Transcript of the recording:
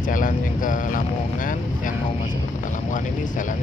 Jalan yang ke Lamongan, yang mau masuk ke kota Lamongan ini jalannya.